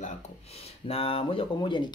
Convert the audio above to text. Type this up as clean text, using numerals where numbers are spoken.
Lako. Na moja kwa moja.